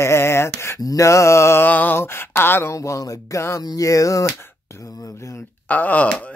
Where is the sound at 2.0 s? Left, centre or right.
Left.